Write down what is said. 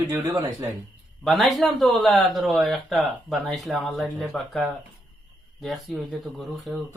Video বানাইছিলেন? বানাইছিলাম তো, OLA ধরো একটা বানাইছিলাম, আল্লাহ দিলে পাক্কা দেখছি, অইলে তো গরু কেউ।